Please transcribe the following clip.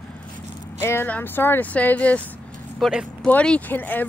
And I'm sorry to say this, but if Buddy can ever